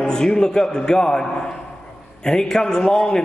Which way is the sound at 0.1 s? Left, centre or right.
Centre.